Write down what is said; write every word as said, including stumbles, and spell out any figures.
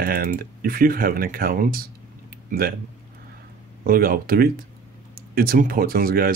And if you have an account, then log out of it. It's important, guys.